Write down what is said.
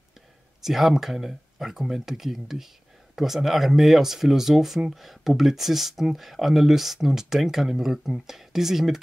Sie haben keine Argumente gegen dich. Du hast eine Armee aus Philosophen, Publizisten, Analysten und Denkern im Rücken, die sich mit